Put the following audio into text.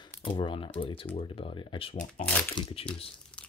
Overall, not really too worried about it. I just want all the Pikachus.